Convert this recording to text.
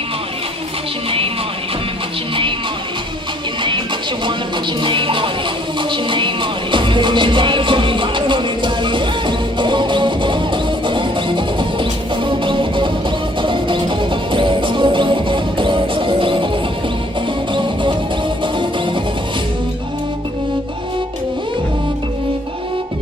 On it. Put your name on it. Come and put your name on it. Your name, put you wanna put your name on it. Put your name on it. Come and put your name on it. Gas pedal, gas pedal.